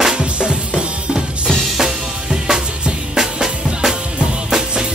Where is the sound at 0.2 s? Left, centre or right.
Right.